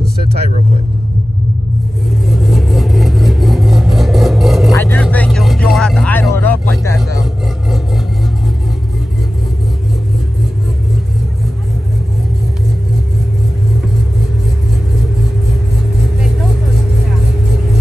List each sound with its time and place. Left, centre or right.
0.0 s vehicle: right
2.2 s vehicle: centre
6.8 s a sound: centre